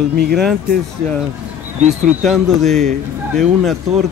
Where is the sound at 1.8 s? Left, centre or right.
Right.